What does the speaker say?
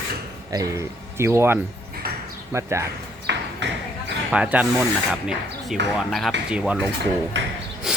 ไอ้จีวร มาจาก พระอาจารย์ม่นนะครับเนี่ยจีวรนะครับ จีวรหลวงปู่